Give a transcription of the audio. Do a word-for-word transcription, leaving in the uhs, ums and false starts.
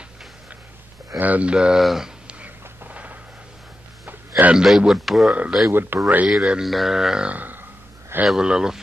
And uh, and they would they would parade and uh, have a little.